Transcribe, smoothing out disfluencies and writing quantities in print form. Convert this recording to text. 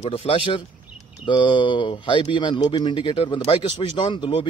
Got a flasher, the high beam and low beam indicator. When the bike is switched on, the low beam